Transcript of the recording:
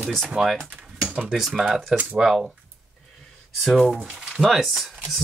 On this mat as well. So nice. This